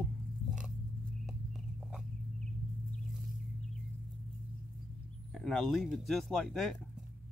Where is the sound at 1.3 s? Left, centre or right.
Centre.